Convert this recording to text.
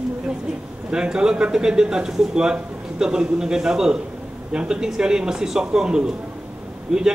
Dan kalau katakan dia tak cukup kuat, kita boleh gunakan double. Yang penting sekali mesti sokong dulu. You jangan.